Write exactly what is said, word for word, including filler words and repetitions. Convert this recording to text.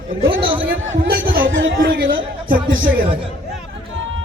दोन धावसंख्या पुन्हा एकदा धावपळ पुढे गेलं छत्तीसच्या गेला.